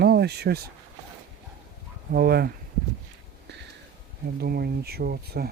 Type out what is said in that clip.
Щось, але я думаю, нічого це.